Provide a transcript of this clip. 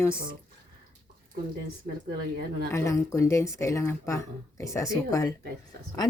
Condensed milk na lang yan. Ano na Alang condense kailangan pa kaysa asukal. Kaysa sa asukal.